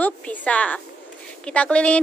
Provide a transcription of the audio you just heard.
Bisa. Kita keliling.